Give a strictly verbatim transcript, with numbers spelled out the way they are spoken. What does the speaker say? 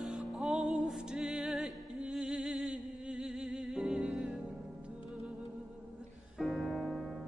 Auf der Erde.